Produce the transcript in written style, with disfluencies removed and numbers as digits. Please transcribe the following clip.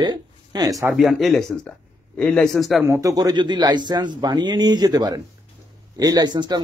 হ্যাঁ, সার্বিয়ান এই লাইসেন্সটার মতো করে যদি লাইসেন্স বানিয়ে নিয়ে যেতে পারেন, এই লাইসেন্সটার।